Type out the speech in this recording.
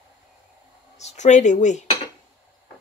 Straight away.